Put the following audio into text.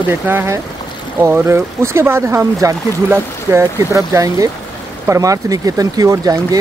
देखना है और उसके बाद हम जानकी झूला की तरफ जाएंगे, परमार्थ निकेतन की ओर जाएंगे।